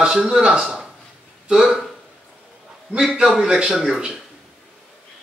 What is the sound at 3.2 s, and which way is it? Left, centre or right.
Speech, centre.